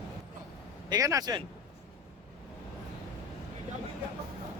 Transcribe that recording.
এখানে আসেন।